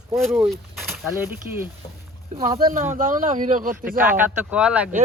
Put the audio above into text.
কই রুই? তাহলে এটি কি? তুমি মাছের নাম জানো না, ভিডিও করতে চাও। কাকা তো কোয়া লাগবে।